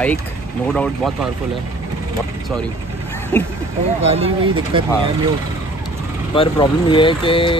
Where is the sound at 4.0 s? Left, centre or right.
Right.